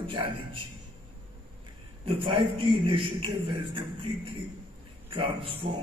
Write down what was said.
ଚାଲିଛି। The 5T initiative has completely transformed.